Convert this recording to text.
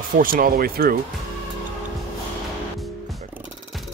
Forcing all the way through.